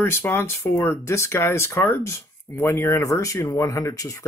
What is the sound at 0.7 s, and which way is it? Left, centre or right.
Speech, left.